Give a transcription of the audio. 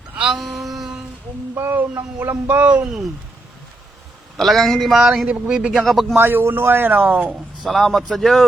Ang umbaw ng ulambaw. Talagang hindi maaaring hindi pagbibigyan kapag Mayo 1 ay ano. Salamat sa Diyos.